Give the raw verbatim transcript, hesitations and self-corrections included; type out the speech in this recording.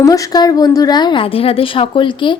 নমস্কার বন্ধুরা, রাধে রাধে সকলকে।